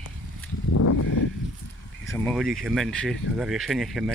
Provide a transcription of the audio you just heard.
Samochodzik się męczy, to zawieszenie się męczy.